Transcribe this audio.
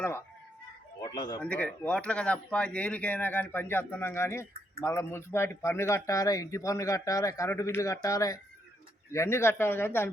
అందుకని ఓట్లకు తప్ప దేనికైనా కానీ పని చేస్తున్నాం. కానీ మళ్ళీ మున్సిపాలిటీ పన్ను కట్టాలి, ఇంటి పన్ను కట్టాలి, కరెంటు బిల్లు కట్టాలి, ఇవన్నీ కట్టాలి. కానీ దాని.